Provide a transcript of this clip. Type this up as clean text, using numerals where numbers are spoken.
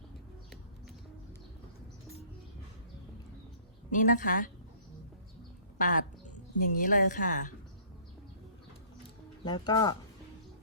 นี่นะคะ ปาดอย่างนี้เลยค่ะ แล้วก็